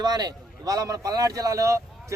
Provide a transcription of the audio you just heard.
ఇవాళ మన పల్నాడు జిల్లాలో.